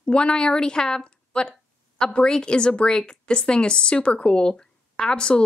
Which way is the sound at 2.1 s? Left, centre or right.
Left.